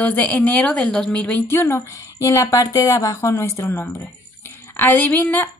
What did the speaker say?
De enero del 2021 y en la parte de abajo nuestro nombre. Adivina.